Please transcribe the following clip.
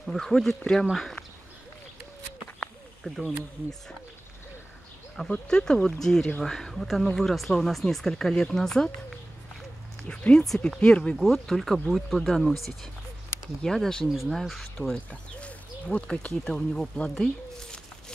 Выходит прямо к Дону вниз. А вот это вот дерево, вот оно выросло у нас несколько лет назад. И, в принципе, первый год только будет плодоносить. Я даже не знаю, что это. Вот какие-то у него плоды.